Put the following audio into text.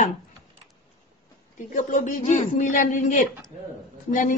30 biji RM9. 9.